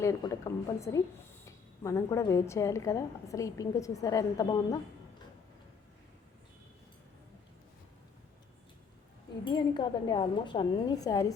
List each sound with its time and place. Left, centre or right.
0.0 s a woman's voice: centre
9.4 s a woman's voice: centre